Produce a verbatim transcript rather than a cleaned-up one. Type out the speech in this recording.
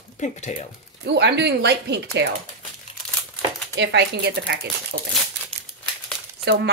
Pink tail. Ooh, I'm doing light pink tail. If I can get the package open. So